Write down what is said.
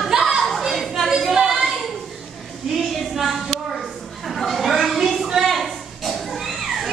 No! She's Not yours. mine! He is not yours. You're a mistress.